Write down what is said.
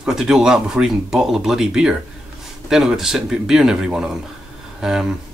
Got to do all that before I even bottle a bloody beer. Then I've got to sit and put beer in every one of them.